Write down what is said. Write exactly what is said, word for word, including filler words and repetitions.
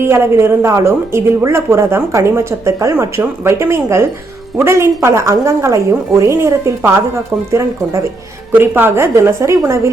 அளவில் இருந்தாலும் இதில் உள்ள புரதம், கனிமச்சத்துக்கள் மற்றும் வைட்டமின்கள் உடலின் பல அங்கங்களையும் ஒரே நேரத்தில் பாதுகாக்கும் திறன் கொண்டவை. குறிப்பாக தினசரி உணவில்.